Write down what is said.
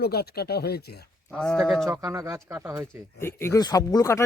গাছ কাটা হয়েছে। 5 থেকে 6খানা গাছ কাটা হয়েছে। এগুলো সবগুলো কাটা।